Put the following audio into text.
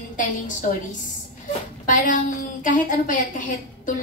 Telling stories. Parang kahit ano pa yan, kahit tula.